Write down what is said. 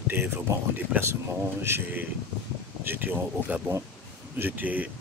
J'étais vraiment en déplacement, j'étais au Gabon, j'étais.